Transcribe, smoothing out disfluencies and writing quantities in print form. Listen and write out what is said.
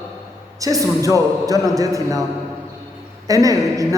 13 jawr-euq jawrnan dzeur tiqnan aernaeq-euq iqnan